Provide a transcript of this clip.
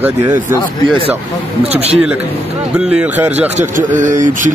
غادي هاز بياسه تمشي لك بالليل خارجه أختك يمشي.